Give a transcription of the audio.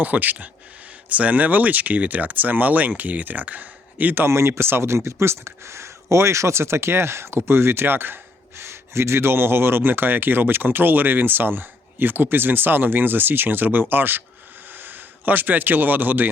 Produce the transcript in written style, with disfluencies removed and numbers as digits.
Хочете. Це невеличкий вітряк, це маленький вітряк. І там мені писав один підписник: "Ой, що це таке? Купив вітряк від відомого виробника, який робить контролери Вінсан. І вкупі з Вінсаном він за січень зробив аж 5 кВт годин".